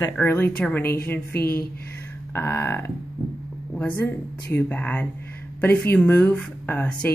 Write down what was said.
The early termination fee wasn't too bad. But if you move, say